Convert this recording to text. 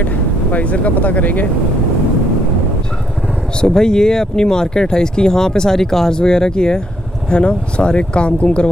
Visor का पता करेंगे। सो भाई ये अपनी मार्केट है इसकी, यहाँ पे सारी कार्स वगैरह की है ना, सारे काम कुम करवा।